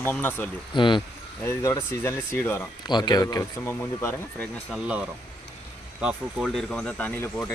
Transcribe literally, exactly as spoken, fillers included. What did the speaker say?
மம்னா சொல்லி ம் இதோட சீசன்ல சீடு வரும். Okay, okay. சும்மா மூந்தி பாருங்க, ஃப்ரெக்னஸ் நல்லா வரும். காஃபு கோல்டு இருக்கும் வந்து தண்ணியில் போட்டு.